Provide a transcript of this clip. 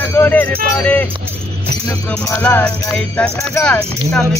সাগরের পারে ঝিনুক মালা গাইতা কাটা দিতাম।